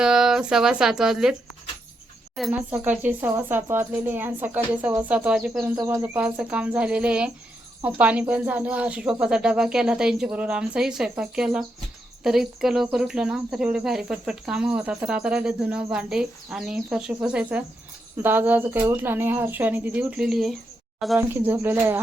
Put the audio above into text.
7:15 वाजलेत ना, सकाळचे 7:15 वाजलेले आहे आणि सकाळचे 7:15 वाजेपर्यंत माझं फारसं काम झालेलं आहे. मग पाणी पण झालं, आशिष बाप्पाचा डबा केला, त्यांच्याबरोबर आमचाही स्वयंपाक केला. तर इतकं लवकर उठलं ना तर एवढे भारी पटपट कामं होतात. तर आता राहिले धुणं भांडे आणि फरशी पुसायचं. दादा आज काही उठला नाही, हर्षू आणि दिदी उठलेली आहे. दादा आणखी झोपलेला आहे.